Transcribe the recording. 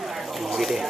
Iya deh.